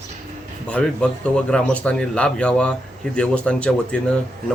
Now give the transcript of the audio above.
भाविक भक्त व ग्रामस्थांनी लाभ घ्यावा ही देवस्थानच्या वतीनं.